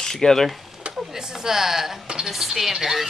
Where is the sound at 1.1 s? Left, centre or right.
Centre.